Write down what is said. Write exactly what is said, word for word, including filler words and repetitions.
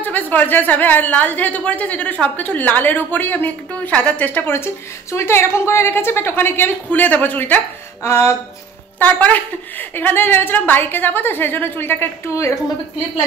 বেশ গর্জিয়াস হবে। আর লাল যেহেতু পড়েছে সেই জন্য সব কিছু লালের উপরেই আমি একটু সাজার চেষ্টা করেছি। চুলটা এরকম করে রেখেছি, বাট ওখানে গিয়ে আমি খুলে দেবো চুলটা। তারপরে এখানে ভেবেছিলাম বাইকে যাবো, তো সেই জন্য চুলটাকে একটু এরকমভাবে ক্লিপ।